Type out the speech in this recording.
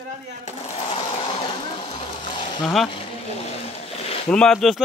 Aha. Hurmatli do'stlar.